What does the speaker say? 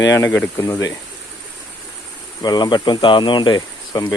ഇങ്ങനെയാണ് കിടക്കുന്നത്. വെള്ളം പെട്ടെന്ന് താന്നുകൊണ്ടേ.